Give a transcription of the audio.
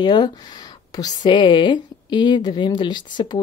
Я посее и да видим дали ще се получи.